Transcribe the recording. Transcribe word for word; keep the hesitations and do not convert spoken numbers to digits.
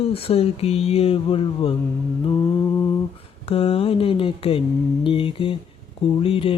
സഖിയവൾ വന്നു, കാനന കന്യക കുളിര.